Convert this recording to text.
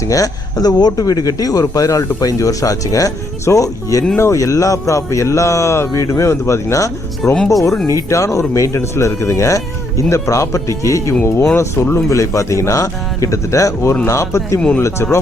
அந்த ஓட்டு வீடு கட்டி ஒரு 14 to 15 வருஷம் ஆச்சுங்க. ஸோ என்ன எல்லா வீடுமே வந்து பார்த்தீங்கன்னா ரொம்ப ஒரு நீட்டான ஒரு மெயின்டெனன்ஸில் இருக்குதுங்க. இந்த ப்ராப்பர்ட்டிக்கு இவங்க ஓனர் சொல்லும் விலை பார்த்தீங்கன்னா கிட்டத்தட்ட ஒரு 43 லட்ச ரூபா.